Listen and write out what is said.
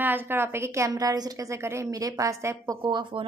आज का टॉपिक है कैमरा रीसेट कैसे करें। मेरे पास है पोको का फ़ोन।